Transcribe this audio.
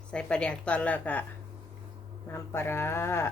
ใส่ปลาแดกตอนแล้วก็ น้ำปลาร้า